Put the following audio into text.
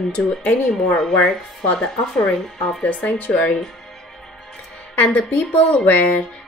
Do any more work for the offering of the sanctuary. And the people were